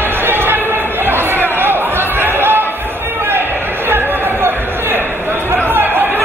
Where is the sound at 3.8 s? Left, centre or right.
Right.